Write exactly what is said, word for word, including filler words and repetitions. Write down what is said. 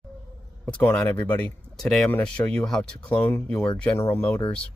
What's going on, everybody? Today I'm gonna show you how to clone your General Motors